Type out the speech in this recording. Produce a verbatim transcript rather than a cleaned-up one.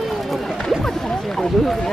よかったかもしれない、これ土曜日。